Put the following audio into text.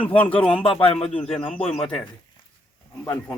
Phone કરું, અંબા પાસે મજૂર છે ને અંબોય મથે છે. અંબાને ફોન.